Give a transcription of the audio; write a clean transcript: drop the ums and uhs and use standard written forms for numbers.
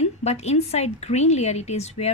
But inside green layer it is very